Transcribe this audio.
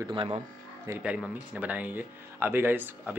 To my mom, मेरी प्यारी mummy ने बनाई है ये। अभी गाइस अभी।